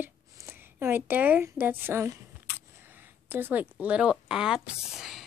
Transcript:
And right there, that's there's like little apps.